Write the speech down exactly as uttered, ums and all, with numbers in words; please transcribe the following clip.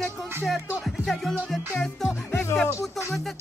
Concepto, en serio lo detesto. Este puto no es.